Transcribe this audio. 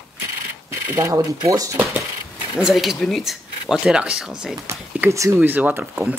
Dan gaan we die posten. Dan ben ik eens benieuwd wat de reacties gaan zijn. Ik weet sowieso wat erop komt.